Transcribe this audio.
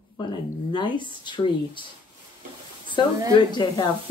What a nice treat. So good to have.